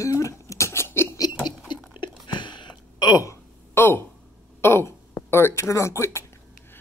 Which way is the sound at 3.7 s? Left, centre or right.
Left.